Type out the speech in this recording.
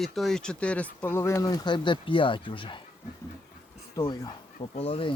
І тої 4,5, хай буде 5 уже. Стою по половині.